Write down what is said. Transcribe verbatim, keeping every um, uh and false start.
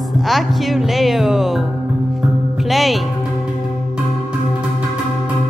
Aculeo. Play.